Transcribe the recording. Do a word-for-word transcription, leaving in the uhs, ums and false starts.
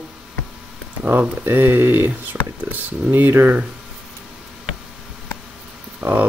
of a, let's write this, meter of